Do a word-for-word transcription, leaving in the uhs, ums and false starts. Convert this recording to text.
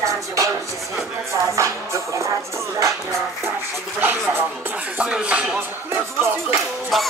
Your words just hypnotize me, and I just love your flashy ways.